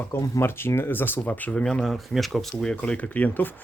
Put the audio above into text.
Marcin zasuwa przy wymianach, Mieszko obsługuje kolejkę klientów.